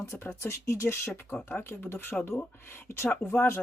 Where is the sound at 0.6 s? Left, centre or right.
Left.